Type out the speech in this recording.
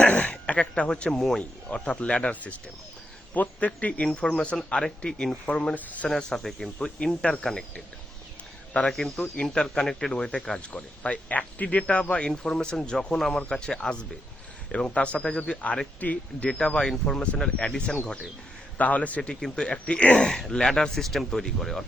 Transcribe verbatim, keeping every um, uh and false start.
এক একটা হচ্ছে মই, অর্থাৎ ল্যাডার সিস্টেম। প্রত্যেকটি ইনফরমেশন আরেকটি ইনফরমেশনের সাথে কিন্তু ইন্টারকানেক্টেড, তারা কিন্তু ইন্টারকানেক্টেড ওয়েতে কাজ করে। তাই একটি ডেটা বা ইনফরমেশন যখন আমার কাছে আসবে এবং তার সাথে যদি আরেকটি ডেটা বা ইনফরমেশনের অ্যাডিশন ঘটে, তাহলে সেটি কিন্তু একটি ল্যাডার সিস্টেম তৈরি করে।